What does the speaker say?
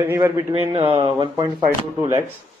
Anywhere between 1.5 to 2 lakhs.